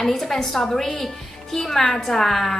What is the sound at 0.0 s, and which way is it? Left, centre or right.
A woman's voice, centre.